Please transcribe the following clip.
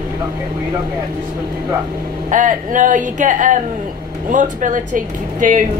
You don't get a disability grant? No, you get Motability do.